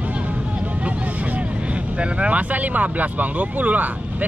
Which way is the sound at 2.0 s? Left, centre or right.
Right.